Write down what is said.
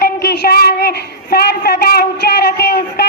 की शान है। सर सदा ऊंचा रखे उसका।